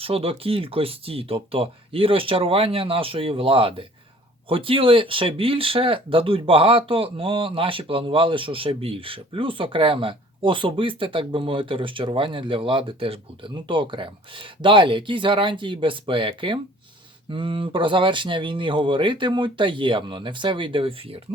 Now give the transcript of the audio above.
Щодо кількості, тобто і розчарування нашої влади. Хотіли ще більше, дадуть багато, але наші планували, що ще більше. Плюс окреме особисте, так би мовити, розчарування для влади теж буде. Ну, то окремо. Далі, якісь гарантії безпеки. Про завершення війни говоритимуть таємно, не все вийде в ефір.